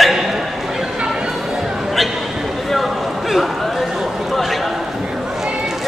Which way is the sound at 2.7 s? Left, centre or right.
Centre.